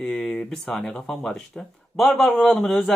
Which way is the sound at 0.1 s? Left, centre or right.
Left.